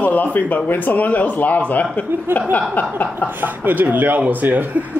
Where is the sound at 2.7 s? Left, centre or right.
Left.